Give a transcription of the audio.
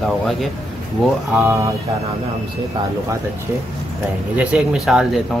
होगा कि वो क्या नाम है, हमसे ताल्लुकात अच्छे रहेंगे। जैसे एक मिसाल देता हूँ।